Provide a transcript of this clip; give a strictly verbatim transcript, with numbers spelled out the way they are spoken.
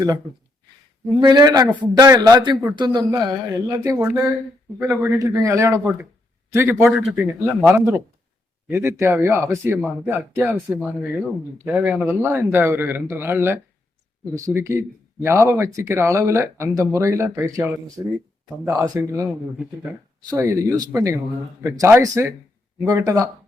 உண்மையிலேயே நாங்கள் ஃபுட்டாக எல்லாத்தையும் கொடுத்துருந்தோம்னா எல்லாத்தையும் ஒன்று குப்பையில் போட்டுட்டு இருப்பீங்க, இலையோட போட்டு தூக்கி போட்டுட்டு இருப்பீங்க, இல்லை மறந்துடும். எது தேவையோ அவசியமானது, அத்தியாவசியமானவைகள் உங்களுக்கு தேவையானதெல்லாம் இந்த ஒரு ரெண்டு நாளில் ஒரு சுருக்கி ஞாபகம் வச்சுக்கிற அளவில் அந்த முறையில் பயிற்சியாளர்களும் சரி, தந்த ஆசிரியர்களும் உங்களுக்கு கொடுத்துருக்காங்க. ஸோ இதை யூஸ் பண்ணிக்கணும். இப்போ சாய்ஸு உங்ககிட்ட தான்.